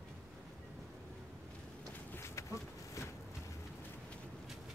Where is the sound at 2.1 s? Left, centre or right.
Left.